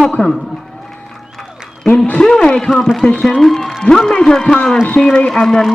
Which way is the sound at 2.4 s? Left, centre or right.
Centre.